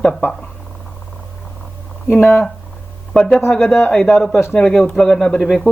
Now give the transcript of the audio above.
ಪುಟ್ಟಪ್ಪ. ಇನ್ನು ಪದ್ಯಭಾಗದ ಐದಾರು ಪ್ರಶ್ನೆಗಳಿಗೆ ಉತ್ತರಗಳನ್ನು ಬರಿಬೇಕು.